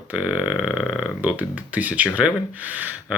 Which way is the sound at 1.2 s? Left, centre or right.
Right.